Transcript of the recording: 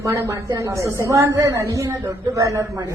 ನಿರ್ಮಾಣ ಮಾಡ್ತೀರಾ ನಿಮ್ಮ ಸೊಸೆ? ಯಜಮಾನ್ರೆ ನನಗಿನ ದೊಡ್ಡ ಬ್ಯಾನರ್ ಮಾಡಿ.